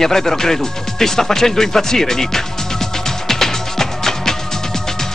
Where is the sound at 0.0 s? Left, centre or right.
Centre.